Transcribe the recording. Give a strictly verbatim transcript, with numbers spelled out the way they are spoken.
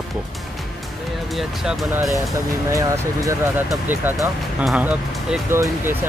आपको? नहीं, अभी अच्छा बना रहे हैं। तभी मैं यहाँ से गुजर रहा था तब देखा था। हाँ हाँ। तब एक दो इनके।